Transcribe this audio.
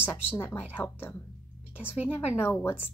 Perception that might help them, because we never know what's